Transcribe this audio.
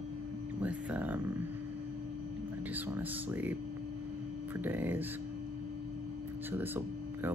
With, I just want to sleep for days. So this will go.